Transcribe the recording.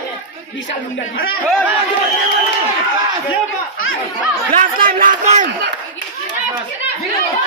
Last time, last time.